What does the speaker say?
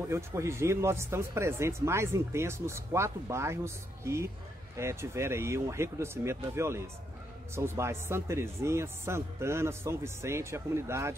Eu te corrigindo, nós estamos presentes mais intensos nos 4 bairros que tiveram aí um recrudescimento da violência. São os bairros Santa Terezinha, Santana, São Vicente e a comunidade.